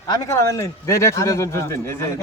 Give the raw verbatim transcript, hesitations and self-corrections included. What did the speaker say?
আমি খেলাম নেই। দে একশো দেন, দিন এই যে।